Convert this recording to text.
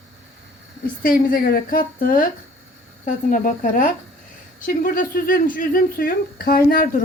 İsteğimize göre kattık. Tadına bakarak. Şimdi burada süzülmüş üzüm suyum kaynar durumda.